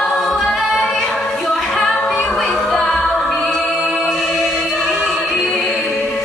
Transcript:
Away, you're happy without me.